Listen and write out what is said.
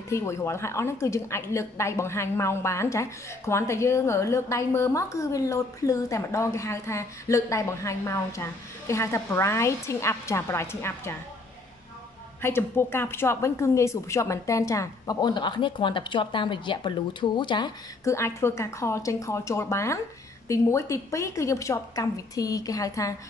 ធីរួចរាល់ហើយអស់ហ្នឹងគឺយើងអាចលើកដៃបង្ហាញម៉ោងបានចាគ្រាន់តែយើងលើកដៃមើលមកគឺវាលោតភ្លឺតែម្ដងគេហៅថាលើកដៃបង្ហាញម៉ោងចាគេហៅថា brighting up ចា brighting up ចាហើយចំពោះការភ្ជាប់វិញគឺងាយស្រួលភ្ជាប់មែនតើចាបងប្អូនទាំងអស់គ្នាគ្រាន់តែភ្ជាប់តាមរយៈ Bluetooth ចាគឺអាចធ្វើការ call ចេញ call ចូលបានទី1ទី2គឺយើងភ្ជាប់កម្មវិធីគេហៅថា។